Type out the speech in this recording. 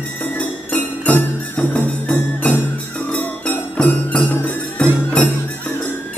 (no speech)